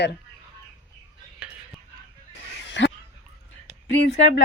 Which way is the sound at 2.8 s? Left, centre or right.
Left.